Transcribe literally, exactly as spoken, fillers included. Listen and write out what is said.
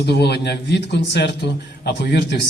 Задоволення від концерту, а повірте,